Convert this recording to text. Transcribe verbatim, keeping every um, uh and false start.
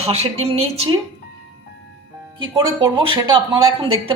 হাঁসের ডিম নিয়েছি, কি করে করব সেটা আপনারা এখন দেখতে।